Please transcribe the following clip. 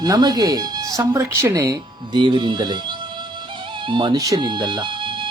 ನಮಗೆ ಸಂರಕ್ಷಣೆ ದೇವರಿಂದಲೇ, ಮನುಷ್ಯನಿಂದಲ್ಲ.